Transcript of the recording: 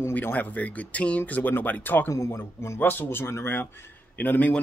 When we don't have a very good team, because there wasn't nobody talking when Russell was running around. You know what I mean?